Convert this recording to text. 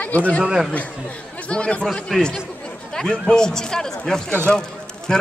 До незалежності був непростий. Він був, я б сказав,